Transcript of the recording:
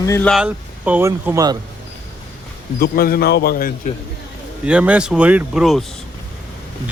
लाल पवन कुमार. दुकानाचे नाव बघा यांचे, MS Wahid Bros.